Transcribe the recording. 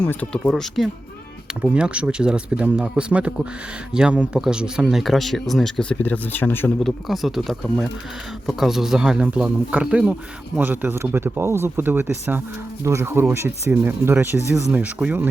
Тобто порошки, пом'якшувачі. Зараз підемо на косметику. Я вам покажу самі найкращі знижки. Це підряд, звичайно, що не буду показувати. Так ми показую загальним планом картину. Можете зробити паузу, подивитися. Дуже хороші ціни, до речі, зі знижкою.